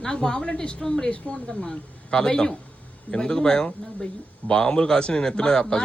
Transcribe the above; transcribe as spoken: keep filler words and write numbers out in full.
నాకు బాంబులు అంటే ఇష్టం, మరి ఇష్టం ఉండదమ్మా. కాలుద్దాం. భయం. ఎందుకు భయం? నాకు భయం. బాంబులు కాల్చి నేను ఎత్తి మీద వేస్తా.